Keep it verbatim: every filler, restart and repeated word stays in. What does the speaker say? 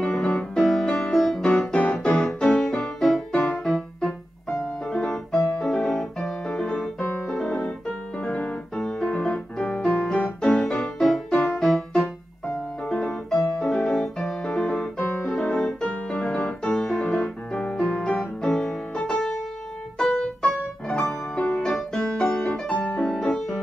(no speech)